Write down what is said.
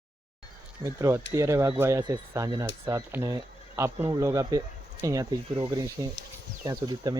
મિત્રો, અત્યારે વાગવા આવ્યા છે સાંજના 7 અને આપણું વ્લોગ આપણે અહીંયાથી જ પૂરો કરીએ છીએ. ત્યાં સુધી તમે.